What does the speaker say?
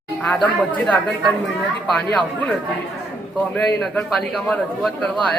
આદમ મસ્જિદ આગળ 3 મહિનાથી પાણી આવતું નથી, તો અમે અહીં નગરપાલિકામાં રજૂઆત કરવા આવ્યા.